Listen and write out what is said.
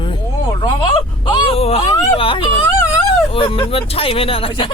โอ้ร้องโอ้ โอ้ยว้ายโอ้ยมันใช่ไหมนะ